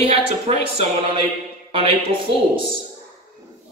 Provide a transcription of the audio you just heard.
Had to prank someone on April Fools.